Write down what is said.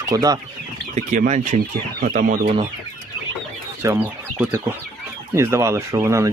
Шкода, такі меншенькі, отам от воно в цьому кутику. Мені здавалося, що вона.